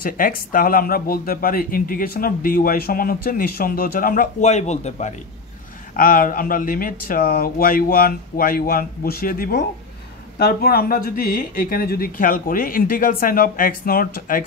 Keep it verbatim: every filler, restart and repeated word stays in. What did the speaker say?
X, তাহলে আমরা বলতে পারি integration of dy সমান হচ্ছে নিঃসন্দেহ ছাড়া আমরা ওয়াই বলতে পারি। আর আমরা limit y one y one বসিয়ে দিব। তারপর আমরা যদি এখানে যদি খেয়াল করি, integral sign of x naught x.